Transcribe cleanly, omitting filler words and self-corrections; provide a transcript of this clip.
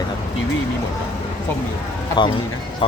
ครับ กีวีมีหมดครับส้มมี ของ ทับทิมมีนะ ของ